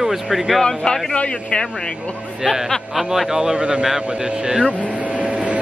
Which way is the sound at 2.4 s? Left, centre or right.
Right.